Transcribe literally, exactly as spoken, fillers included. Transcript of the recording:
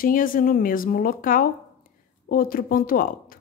E no mesmo local, outro ponto alto.